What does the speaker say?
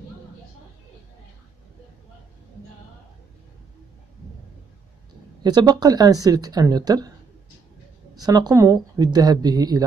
يتبقى الآن سلك ال neutre، سنقوم بالذهاب به إلى.